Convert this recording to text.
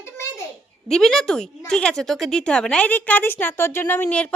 দিবি না তুই? ঠিক আছে, তোকে দিতে হবে না। এই রিক, কাঁদিস না, তোর জন্য আমি নেল।